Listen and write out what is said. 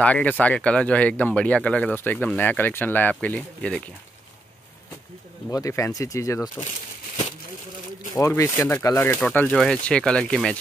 सारे के सारे कलर जो है एकदम बढ़िया कलर है दोस्तों, एकदम नया कलेक्शन लाया आपके लिए। ये देखिए बहुत ही फैंसी चीज़ है दोस्तों। और भी इसके अंदर कलर है, टोटल जो है 6 कलर की मैचिंग।